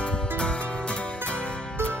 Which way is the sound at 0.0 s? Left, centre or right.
Left.